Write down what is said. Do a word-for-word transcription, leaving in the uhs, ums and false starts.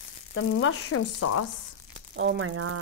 The mushroom sauce. Oh my god.